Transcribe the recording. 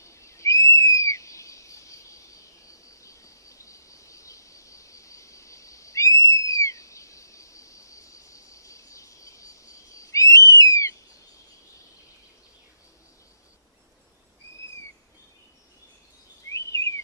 (no speech)